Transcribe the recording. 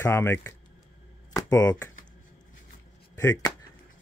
Comic Book Pick.